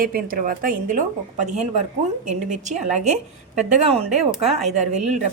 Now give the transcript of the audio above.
అయిపోయిన తర్వాత ఇందులో ఒక 15 వరకు ఎండుమిర్చి, అలాగే పెద్దగా ఉండే ఒక 5-6 వెల్లుల్లి.